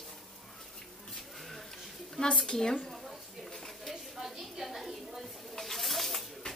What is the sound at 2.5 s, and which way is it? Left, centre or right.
Speech, centre.